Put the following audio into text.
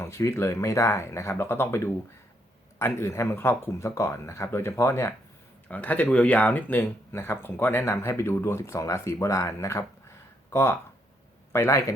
ของชีวิตเลยไม่ได้นะครับ เราก็ต้องไปดู อันอื่นให้มันครอบคลุมซะก่อนนะครับ โดยเฉพาะเนี่ย ถ้าจะดูยาวๆนิดนึงนะครับ ผมก็แนะนำให้ไปดูดวง 12 ราศีโบราณนะครับ ก็ ไปไล่กัน